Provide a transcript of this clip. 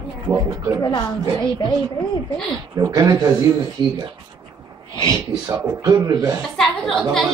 وأقر بها. لا عيب عيب عيب عيب. لو كانت هذه النتيجة التي سأقر بها بس على فكرة قلت.